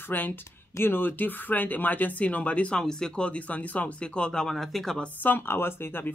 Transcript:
Different emergency number. This one will say call this one, this one will say call that one. I think about some hours later.